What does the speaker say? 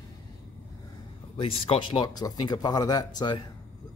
These Scotch locks, I think, are part of that. So.